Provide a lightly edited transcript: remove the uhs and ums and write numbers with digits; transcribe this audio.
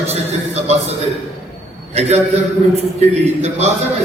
पक्षाचे सभासद आहेत. ह्याच्यात जर कोणी चूक केली तर माझा काय?